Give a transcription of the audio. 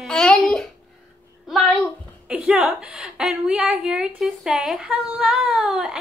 And mine. Yeah, and we are here to say hello.